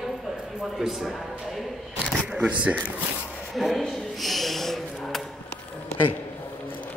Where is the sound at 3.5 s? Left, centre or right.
Centre.